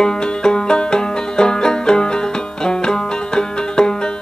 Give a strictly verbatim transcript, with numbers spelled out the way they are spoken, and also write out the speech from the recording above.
(no speech)